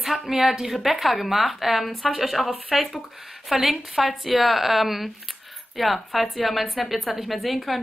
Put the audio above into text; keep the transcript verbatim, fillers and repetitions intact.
Das hat mir die Rebecca gemacht. Ähm, das habe ich euch auch auf Facebook verlinkt, falls ihr, ähm, ja, falls ihr meinen Snap jetzt halt nicht mehr sehen könnt.